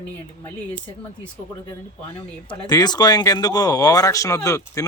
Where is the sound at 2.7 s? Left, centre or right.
Centre.